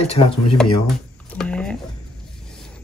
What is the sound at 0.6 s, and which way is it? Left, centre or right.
Speech, centre.